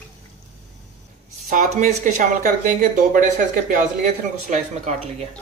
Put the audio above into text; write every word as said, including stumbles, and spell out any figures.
साथ में इसके शामिल कर देंगे दो बड़े साइज के प्याज लिए थे, उनको स्लाइस में काट लिए।